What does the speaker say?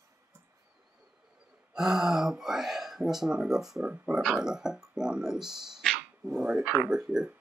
Oh boy, I guess I'm gonna go for whatever the heck one is right over here.